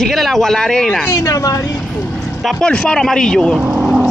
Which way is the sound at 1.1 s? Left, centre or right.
Left.